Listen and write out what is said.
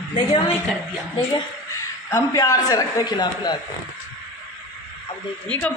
देखिए मम्मी कर दिया। देखिए हम प्यार से रखते खिला पिला के। अब देखिए। ये कब?